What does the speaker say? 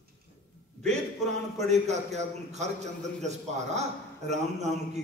वेद पुराण पढ़े का क्या गुण, खर चंदन जस भारा, राम नाम की।